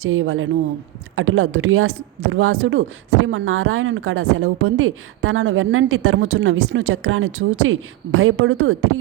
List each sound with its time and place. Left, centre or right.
0.0 s speech: right